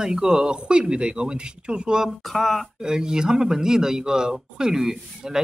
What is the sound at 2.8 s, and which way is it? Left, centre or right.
Speech, centre.